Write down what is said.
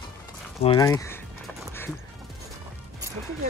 Ngồi đây.